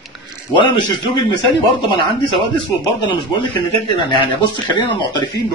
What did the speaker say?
وأنا مش الزوج المثالي برضه، ما أنا عندي سواد أسود برضه، أنا مش بقول لك ان ده كده يعني. بص خلينا معترفين.